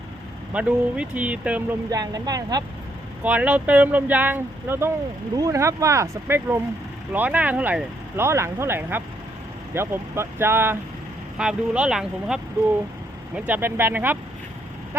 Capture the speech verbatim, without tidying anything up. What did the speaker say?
มาดูวิธีเติมลมยางกันบ้างครับ ก่อนเราเติมลมยางเราต้องรู้นะครับว่าสเปคลมล้อหน้าเท่าไหร่ล้อหลังเท่าไหร่นะครับ เดี๋ยวผมจะ พาดูล้อหลังผมครับ ดูเหมือนจะแบนๆนะครับ